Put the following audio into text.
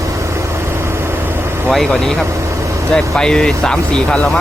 ไวกว่านี้ครับ ได้ไป3-4คันแล้วมั้ง